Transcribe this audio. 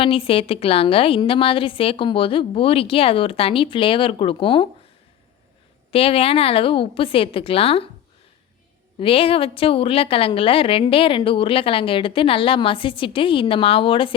பண்ணி சேர்த்துக்கலாங்க. இந்த மாதிரி சேர்க்கும்போது பூரிக்கு அது ஒரு தனி ஃப்ளேவர் கொடுக்கும். தேவையான அளவு உப்பு சேர்த்துக்கலாம். வேக வச்ச உருளைக்கிழங்குல ரெண்டே ரெண்டு உருளைக்கிழங்கு எடுத்து நல்லா மசிச்சுட்டு இந்த மாவோடு.